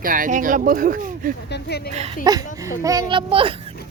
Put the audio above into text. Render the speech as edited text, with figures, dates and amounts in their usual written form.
แหงระเบิด จันเพนในงานสีเนาะ แหงระเบิด